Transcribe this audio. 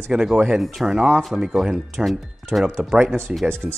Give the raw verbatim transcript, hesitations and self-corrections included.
It's gonna go ahead and turn off. Let me go ahead and turn, turn up the brightness so you guys can